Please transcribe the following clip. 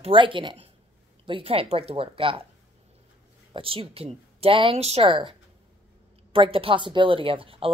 Breaking it. But you can't break the word of God. But you can dang sure break the possibility of